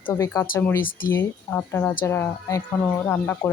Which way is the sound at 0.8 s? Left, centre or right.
Left.